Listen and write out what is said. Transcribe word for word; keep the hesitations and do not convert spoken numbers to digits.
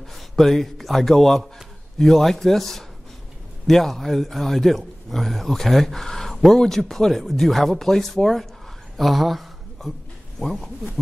But he, I go up, you like this? Yeah, I, I do. Uh, okay. Where would you put it? Do you have a place for it? Uh-huh. Well,